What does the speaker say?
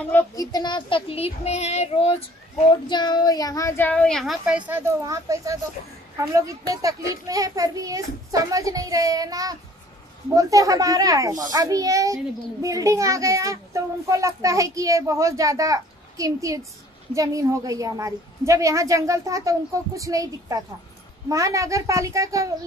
हम लोग कितना तकलीफ में है, रोज कोर्ट जाओ, यहाँ जाओ, यहाँ पैसा दो, वहाँ पैसा दो, हम लोग इतने तकलीफ में है, फिर भी ये समझ नहीं रहे हैं ना। बोलते हमारा है। अभी ये बिल्डिंग आ गया तो उनको लगता है कि ये बहुत ज्यादा कीमती जमीन हो गई है हमारी। जब यहाँ जंगल था तो उनको कुछ नहीं दिखता था। महानगर पालिका का।